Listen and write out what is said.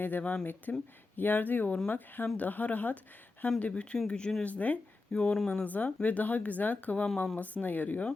Devam ettim. Yerde yoğurmak hem daha rahat hem de bütün gücünüzle yoğurmanıza ve daha güzel kıvam almasına yarıyor.